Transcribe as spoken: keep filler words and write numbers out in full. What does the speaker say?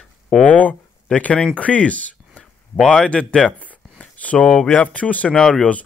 or they can increase by the depth. So we have two scenarios.